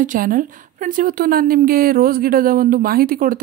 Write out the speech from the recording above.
Channel. Friends, ಇವತ್ತು ನಾನು ನಿಮಗೆ ರೋಸ್ ಗಿಡದ ಒಂದು ಮಾಹಿತಿ ಕೊಡ್ತಾ.